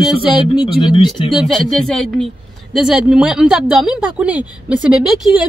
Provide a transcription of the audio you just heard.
2h30, 2h30. 2h30, mwen, m tap dòmi, m pa konnen. Men se bebe ki.